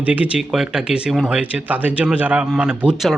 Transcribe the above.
দেখেছি কয়েকটা কেস এমন হয়েছে, তাদের জন্য যারা মানে ভূত চালানো।